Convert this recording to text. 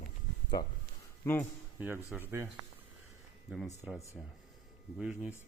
Так, ну, як завжди, демонстрація. Ближній.